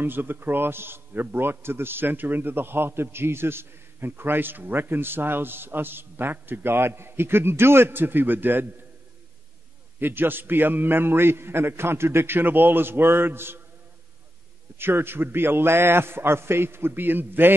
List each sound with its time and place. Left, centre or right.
0.0 s a man's voice: right
9.9 s a man's voice: right
14.8 s a man's voice: right